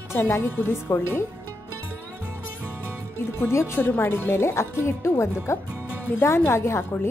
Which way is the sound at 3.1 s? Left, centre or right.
Left.